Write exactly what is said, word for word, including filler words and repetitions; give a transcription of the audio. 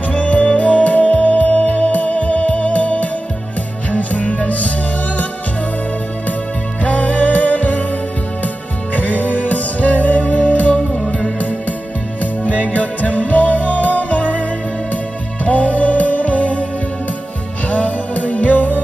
주오. 한순간 스쳐가는 그 세월을 내 곁에 머물도록 하여.